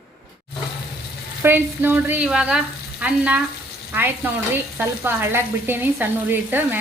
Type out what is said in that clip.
Friends ನೋಡ್ರಿ, ಇವಾಗ ಅನ್ನ ಆಯ್ತು ನೋಡ್ರಿ. ಸ್ವಲ್ಪ ಹಳ್ಳಕ್ಕೆ ಬಿಟ್ಟೀನಿ ಸಣ್ಣ ಉರಿ ಇಟ್ಟು.